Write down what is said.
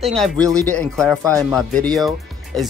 Thing I really didn't clarify in my video is